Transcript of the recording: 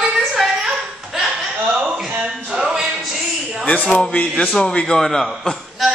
This right now? OMG. OMG. This won't be going up. No.